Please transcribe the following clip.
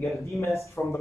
Get a demask from the